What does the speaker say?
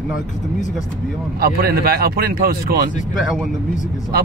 No, because the music has to be on. I'll put it in the back. I'll put it in post. Go on. It's better when the music is on.